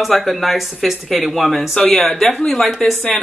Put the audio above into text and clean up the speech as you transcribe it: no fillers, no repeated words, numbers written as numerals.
Like a nice sophisticated woman. So yeah, definitely like this scent.